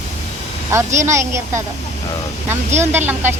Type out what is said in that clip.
ಅವ್ರ ಜೀವನ ಹೆಂಗಿರ್ತದೋ. ಹೌದು. ನಮ್ಮ ಜೀವನದಲ್ಲಿ ನಮ್ಮ ಕಷ್ಟ.